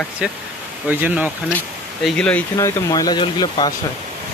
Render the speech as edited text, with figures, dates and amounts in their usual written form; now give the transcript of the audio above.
লাগছে, ওই জন্য ওখানে এইগুলো, এইখানে হয়তো ময়লা জলগুলো পাস হয়।